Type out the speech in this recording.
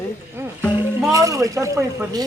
மாதுவை கற்பழிப்பது.